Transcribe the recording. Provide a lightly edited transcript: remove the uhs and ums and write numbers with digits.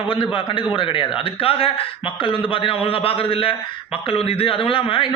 வந்து கண்டுக்க போகிறது கிடையாது. அதுக்காக மக்கள் வந்து பார்த்தீங்கன்னா ஒழுங்காக பார்க்கறது இல்லை. மக்கள் வந்து இது அதுவும் இல்லாமல்.